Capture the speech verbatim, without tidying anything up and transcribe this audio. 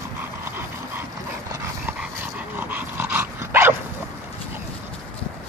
(no speech)